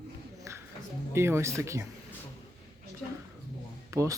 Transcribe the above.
І ось такі. По